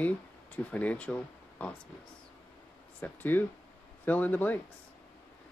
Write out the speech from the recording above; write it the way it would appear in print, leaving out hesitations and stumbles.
To financial awesomeness. Step 2, fill in the blanks.